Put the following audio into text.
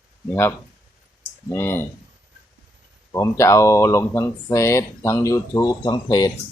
นี่ครับ นี่ ผมจะเอาลงทั้งเฟซทั้ง YouTube ทั้งเพจ